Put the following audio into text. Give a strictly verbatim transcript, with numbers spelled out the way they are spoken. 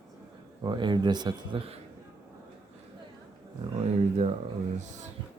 O evde satılık. O evi de alırız.